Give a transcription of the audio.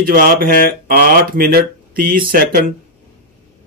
जवाब है 8 minute 30 second.